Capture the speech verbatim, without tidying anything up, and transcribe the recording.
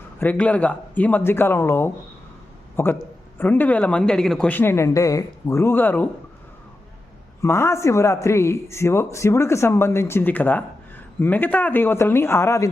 రెగ్యులర్గా ఈ మధ్యకాలంలో ఒక రెండు వేల మంది అడిగిన క్వశ్చన్ ఏంటంటే, గురువుగారు మహాశివరాత్రి శివ శివుడికి సంబంధించింది కదా, మిగతా దేవతల్ని ఆరాధించ.